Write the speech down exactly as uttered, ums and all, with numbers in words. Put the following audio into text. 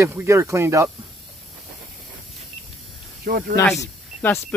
If we get her cleaned up. Show it to Nice, nice.